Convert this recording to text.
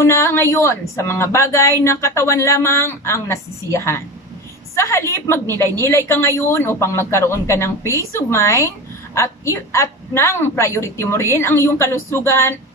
Na ngayon sa mga bagay na katawan lamang ang nasisiyahan. Sa halip, magnilay-nilay ka ngayon upang magkaroon ka ng peace of mind at ng priority mo rin ang iyong kalusugan.